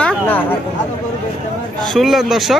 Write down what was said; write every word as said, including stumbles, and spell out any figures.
না, আর কমবে না। শুনলেন দর্শক।